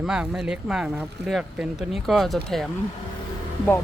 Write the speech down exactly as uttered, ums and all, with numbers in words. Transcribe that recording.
มากไม่เล็กมากนะครับ เลือกเป็นตัวนี้ก็จะแถม เบาะ